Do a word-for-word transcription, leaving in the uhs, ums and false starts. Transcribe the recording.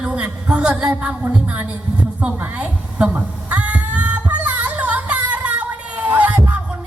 รู้ไงเขาเกิดไล่ปั้มคนนี้มาเนี่ยชุดส้มอ่ะ ไหน ส้มอ่ะ อ่าพระหลานหลวงดาราวดี ไล่ปั้มคน